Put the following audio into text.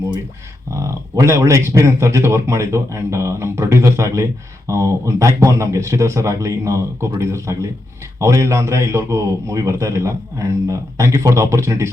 Movie. ಒಳ್ಳೆ ಒಳ್ಳೆ experience sir ಜೊತೆ ವರ್ಕ್ ಮಾಡಿದ್ದು. ಆ್ಯಂಡ್ ನಮ್ಮ ಪ್ರೊಡ್ಯೂಸರ್ಸ್ ಆಗಲಿ, ಒಂದು ಬ್ಯಾಕ್ ಬೋನ್ ನಮಗೆ ಶ್ರೀಧರ್ ಸರ್ ಆಗಲಿ, ಇನ್ನು ಕೋ ಪ್ರೊಡ್ಯೂಸರ್ಸ್ ಆಗಲಿ, ಅವರೇ ಇಲ್ಲ ಅಂದರೆ ಇಲ್ಲಿವರೆಗೂ ಮೂವಿ ಬರ್ತಾ ಇರಲಿಲ್ಲ. And thank you for the opportunity.